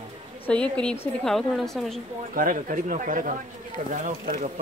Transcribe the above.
सही है, करीब से दिखाओ थोड़ा सा मुझे। करीब ना।